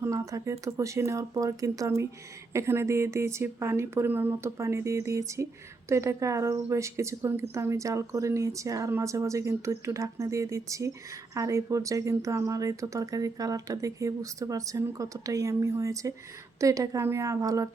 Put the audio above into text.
না থাকে। তো কষিয়ে নেওয়ার পর কিন্তু আমি এখানে দিয়ে দিয়েছি পানি, পরিমাণ মতো পানি দিয়ে দিয়েছি। তো এটাকে আরও বেশ কিছুক্ষণ কিন্তু আমি জাল করে নিয়েছি, আর মাঝে মাঝে কিন্তু একটু ঢাকনা দিয়ে দিচ্ছি। আর এই পর্যায়ে কিন্তু আমার এই তো তরকারির কালারটা দেখে বুঝতে পারছেন কতটা ইয়ামি হয়েছে। তো এটাকে আমি ভালো একটা